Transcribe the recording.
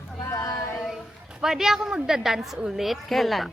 Bye! Pwede ako magda-dance ulit? Kailan?